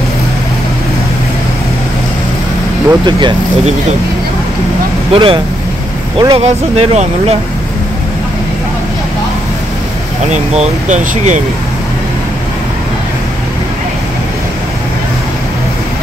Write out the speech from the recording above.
뭐 어떻게? 어디부터? 그래. 올라가서 내려와 놀래? 아니 뭐 일단 시계.